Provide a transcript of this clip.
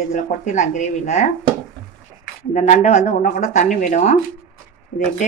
இதில் கொட்டிடலாம் கிரேவியில். இந்த நண்டை வந்து இன்னும் கூட தண்ணி விடும். இது எப்படியே.